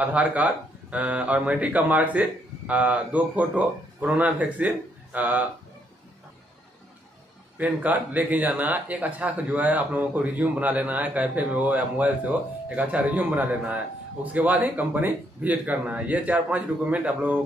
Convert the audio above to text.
आधार card और matric का marksheet, 2 photo, corona vaccine, PAN card लेके जाना है। एक अच्छा जो है आप लोगों को रिज्यूम बना लेना है, कैफे में हो या मोबाइल से हो, एक अच्छा रिज्यूम बना लेना है। उसके बाद ही कंपनी विजिट करना है। ये 4-5 डॉक्यूमेंट आप लोगों।